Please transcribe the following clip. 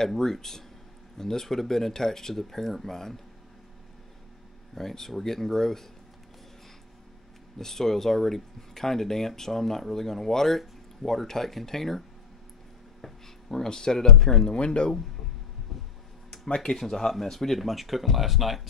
Had roots, and this would have been attached to the parent vine. Right, so we're getting growth. This soil's already kind of damp, so I'm not really going to water it. Watertight container. We're going to set it up here in the window. My kitchen's a hot mess. We did a bunch of cooking last night,